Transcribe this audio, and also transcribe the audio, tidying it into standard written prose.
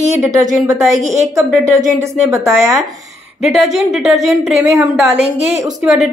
Detergent बताएगी। 1 cup detergent इसने बताया है। डिटर्जेंट ट्रे में हम डालेंगे। उसके बाद।